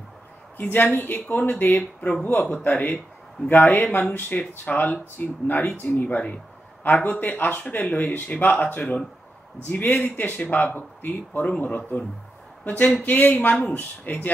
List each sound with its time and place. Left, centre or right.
0.6 s speech: left
1.5 s speech: left
2.2 s speech: left
11.4 s speech: left